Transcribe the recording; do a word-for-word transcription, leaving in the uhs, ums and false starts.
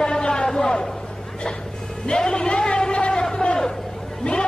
తెలంగాణకు అని. నేను ఇదే వేదికగా చెప్తున్నాను. మీరు.